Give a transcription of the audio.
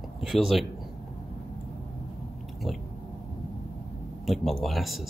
It feels like molasses.